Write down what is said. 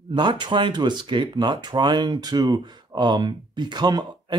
Not trying to escape, not trying to become